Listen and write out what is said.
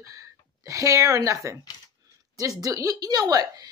hair or nothing. Just do, you know what?